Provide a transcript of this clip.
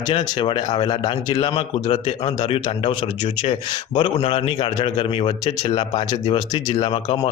રાજ્યના છેવાડે આવેલા ડાંગ જિલ્લામાં કુદરતે અણધાર્યું તાંડવ સર્જ્યું છે. ભર ઉનાળાની કાળઝાળ ગરમી વચ્ચે છેલ્લા 5 દિવસથી જિલ્લામાં કમોસમી.